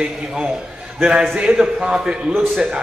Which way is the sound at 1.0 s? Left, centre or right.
Centre.